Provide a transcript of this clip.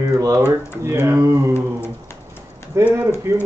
Lower? Yeah. Ooh. They had a few.